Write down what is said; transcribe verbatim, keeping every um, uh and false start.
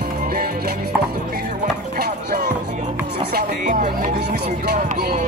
Damn, Johnny supposed to be here while we pop those. Some solid five niggas, we some gargoyles.